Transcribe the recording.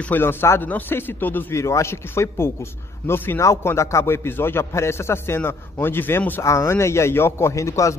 Foi lançado, não sei se todos viram, acho que foi poucos. No final, quando acaba o episódio, aparece essa cena onde vemos a Ana e a Yor correndo com as